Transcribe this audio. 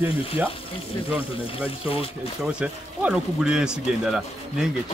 Emipya emitonotono egiba gisobose oba n'okugulira ensigo endala, naye nga.